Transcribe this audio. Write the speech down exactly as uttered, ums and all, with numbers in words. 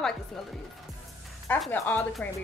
I like the smell of these. I smell all the cranberry.